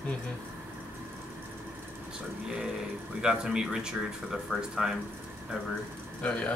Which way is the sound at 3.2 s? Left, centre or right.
Centre.